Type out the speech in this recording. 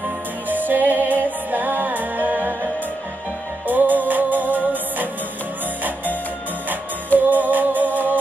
Исчезла осень.